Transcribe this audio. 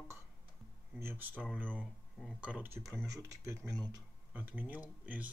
Я поставлю короткие промежутки, 5 минут. Отменил и.